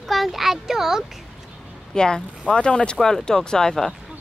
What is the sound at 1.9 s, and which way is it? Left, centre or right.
Speech, centre.